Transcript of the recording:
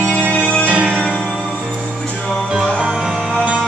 You.